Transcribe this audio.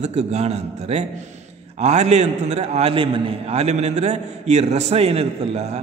ಅದಕ್ಕೆ ಗಾಣ ಅಂತಾರೆ. ಆಲೆ ಅಂತಂದರೆ ಆಲೆ ಮನೆ. ಆಲೆ ಮನೆ ಅಂದರೆ ಈ ರಸ ಏನಿರುತ್ತಲ್ಲ.